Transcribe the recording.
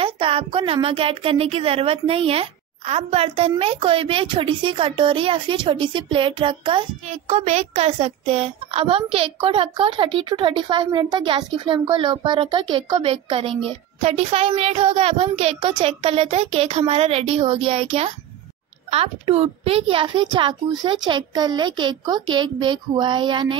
तो आपको नमक ऐड करने की ज़रूरत नहीं है। आप बर्तन में कोई भी एक छोटी सी कटोरी या फिर छोटी सी प्लेट रखकर केक को बेक कर सकते हैं। अब हम केक को ढककर 30 to 35 minute तक गैस की फ्लेम को लो पर रखकर केक को बेक करेंगे। 35 मिनट हो गए। अब हम केक को चेक कर लेते हैं केक हमारा रेडी हो गया है क्या। आप टूथपिक या फिर चाकू से चेक कर ले केक को, केक बेक हुआ है या नहीं।